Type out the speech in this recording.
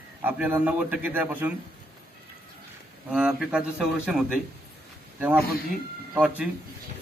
आपल्याला 90% त्यापासून पिकाचं संरक्षण होते. तेव्हा आपण ती टॉर्चची.